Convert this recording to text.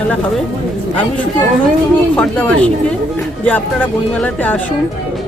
মেলা হবে। আমি শুধু অনুরোধ করবো খড়দাবাসীকে যে আপনারা বইমেলাতে আসুন।